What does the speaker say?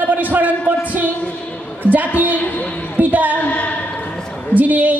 স্মরণ করছি জাতির পিতা, যিনি।